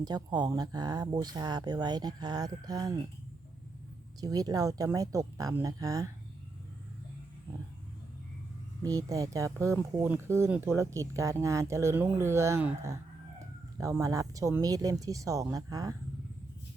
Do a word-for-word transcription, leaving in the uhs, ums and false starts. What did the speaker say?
เจ้าของนะคะ บูชาไปไว้นะคะ ทุกท่าน ชีวิตเราจะไม่ตกต่ำนะคะ มีแต่จะเพิ่มพูนขึ้นธุรกิจการงานเจริญรุ่งเรืองค่ะ เรามารับชมมีดเล่มที่สองนะคะ